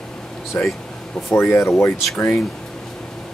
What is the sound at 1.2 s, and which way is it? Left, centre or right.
Speech, left.